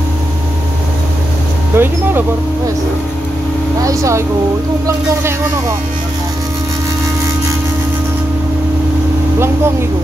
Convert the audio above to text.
Lho iki mau lho, Pur. Wis. Gak iso iku. Iku mlengkung sik ngono kok. Mlengkung iku.